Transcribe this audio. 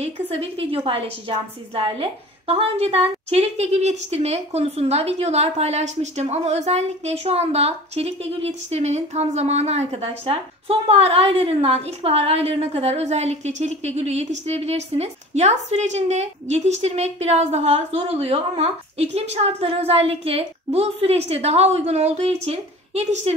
Kısa bir video paylaşacağım sizlerle. Daha önceden çelikle gül yetiştirme konusunda videolar paylaşmıştım ama özellikle şu anda çelikle gül yetiştirmenin tam zamanı arkadaşlar. Sonbahar aylarından ilkbahar aylarına kadar özellikle çelikle gülü yetiştirebilirsiniz. Yaz sürecinde yetiştirmek biraz daha zor oluyor ama iklim şartları özellikle bu süreçte daha uygun olduğu için yetiştirme